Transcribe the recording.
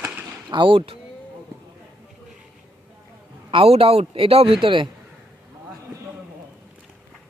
Out out out, এটাও ভিতরে।